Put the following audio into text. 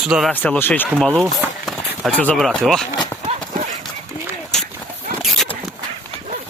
Сюди вести лошичку малу, а цю забрати. О!